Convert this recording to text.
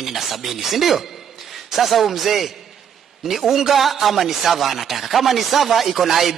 Na 70, si ndio? Sasa huyu mzee ni unga ama ni server anataka? Kama ni server iko na.